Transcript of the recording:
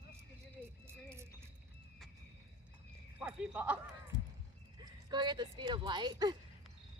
Watch me fall. Going at the speed of light.